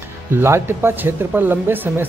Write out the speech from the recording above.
लाल टिब्बा क्षेत्र पर लंबे समय।